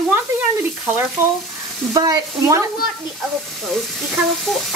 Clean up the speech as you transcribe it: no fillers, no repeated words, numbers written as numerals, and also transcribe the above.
I want the yarn to be colorful, but you don't want the other clothes to be colorful.